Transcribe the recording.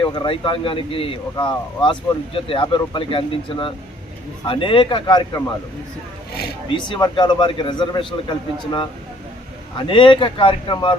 ఒక రైతాంగానికి ఒక వాస్పర్ విద్యుత్ 50 రూపాయలకి అందించిన అనేక కార్యక్రమాలు, బీసీ వర్గాల వారికి రిజర్వేషన్లు కల్పించిన అనేక కార్యక్రమాలు.